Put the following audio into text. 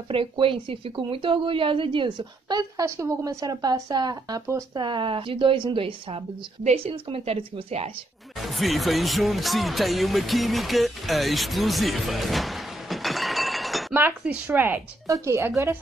Frequência e fico muito orgulhosa disso. Mas acho que eu vou começar a passar a postar de 2 em 2 sábados. Deixem nos comentários o que você acha. Vivem juntos e têm uma química explosiva. Max e Shred. Ok, agora.